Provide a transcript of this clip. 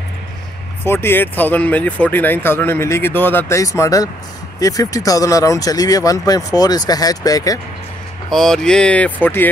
48,000 में जी, 49,000 में मिलेगी। 2023 मॉडल, ये 50,000 अराउंड चली हुई है। 1.4 इसका हैचबैक है और ये 48।